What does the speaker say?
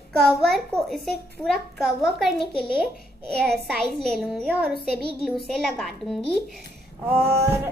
Cover को इसे पूरा कवर करने के लिए साइज ले लूंगी और उसे भी ग्लू से लगा दूंगी। और।